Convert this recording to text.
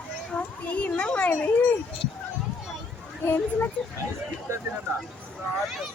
ஆத்தி, என்னம்மா இது?